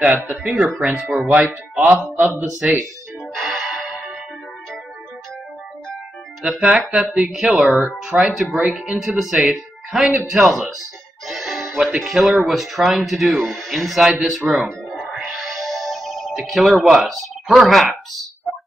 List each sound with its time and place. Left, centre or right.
0.0 s speech: right
0.7 s speech: centre
1.3 s speech: right
3.4 s music: centre
6.5 s speech: centre
8.6 s speech: centre
9.0 s speech: centre
11.2 s music: centre
12.0 s speech: centre
14.2 s music: centre
16.9 s speech: centre